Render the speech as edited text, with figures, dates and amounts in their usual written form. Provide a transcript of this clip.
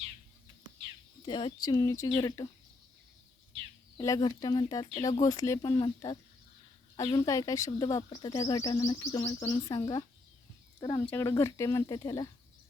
तेव्हा चिमणीची घरटं, याला घरटं म्हणतात, त्याला घोसले पण म्हणतात. अजून काय काय शब्द वापरतात ह्या घरटांना नक्की कमेंट करून सांगा. तर आमच्याकडं घरटे म्हणतात त्याला.